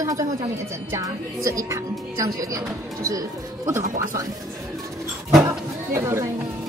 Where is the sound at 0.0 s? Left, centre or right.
Right.